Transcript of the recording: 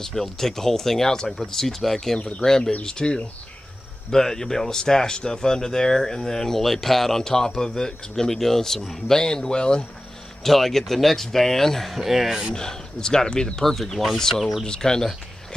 Just be able to take the whole thing out so I can put the seats back in for the grandbabies too. But you'll be able to stash stuff under there, and then we'll lay pad on top of it because we're going to be doing some van dwelling until I get the next van, and it's got to be the perfect one. So we're just kind of